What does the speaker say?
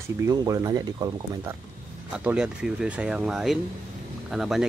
Masih bingung boleh nanya di kolom komentar atau lihat video-video saya yang lain, karena banyak.